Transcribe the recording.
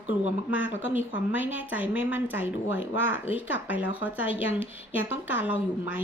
กลัวมากๆ แล้วก็มีความไม่แน่ใจไม่มั่นใจด้วยว่าเอ้ยกลับไปแล้วเขาจะยังต้องการเราอยู่ไหม